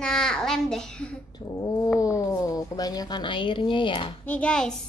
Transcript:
Lem deh. Tuh, kebanyakan airnya ya. Nih guys.